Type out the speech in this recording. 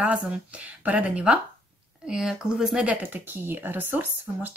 Разом передані вам. Коли ви знайдете такий ресурс, ви можете.